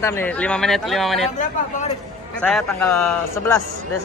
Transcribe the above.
Mantap nih, 5 menit, 5 menit. Berapa, Bang Arif? Saya tanggal 11 Desember.